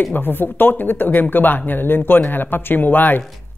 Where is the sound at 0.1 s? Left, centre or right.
Left.